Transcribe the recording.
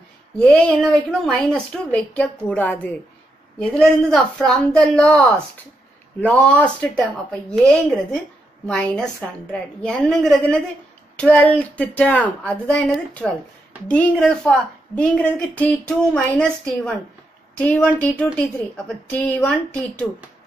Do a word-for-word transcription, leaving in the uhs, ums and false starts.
ஏ என்ன வைக்கணும்? Minus two வைக்க கூடாது. எதுல இருந்து தான்? From the last last term. அப்ப ஏங்கிறது மைனஸ் ஹண்ட்ரட், என்னங்கிறது என்னது? டுவெல்த் டேர்ம், அதுதான் என்னது? Twelve. டிங்கிறது டிங்கிறதுக்கு T two minus T one, T one T two T three. அப்போ D one D two.